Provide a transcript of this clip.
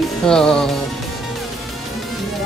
Oo.